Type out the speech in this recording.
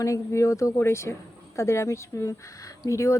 অনেক বিরোধও করেছে, তাদের আমি ভিডিও।